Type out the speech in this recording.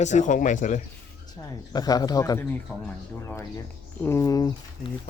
ซื้อของใหม่ใส่เลย ใช่ ราคาเท่าๆกัน น่จะมีของใหม่ดูรอยเยอะ อืม ทีนี้